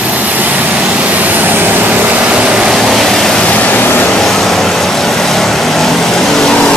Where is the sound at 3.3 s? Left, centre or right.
Left.